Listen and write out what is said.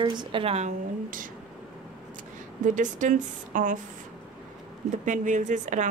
Around the distance of the pinwheels is around.